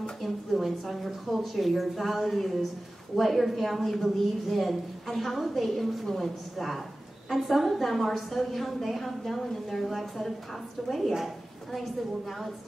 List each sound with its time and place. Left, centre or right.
0.2 s a woman's voice: centre